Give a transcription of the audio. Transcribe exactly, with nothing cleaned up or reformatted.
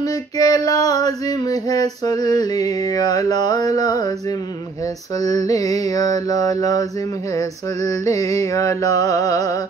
के लाजिम है सल्ली अला, लाजिम है सल्ली अला, लाजिम है सल्ली अला।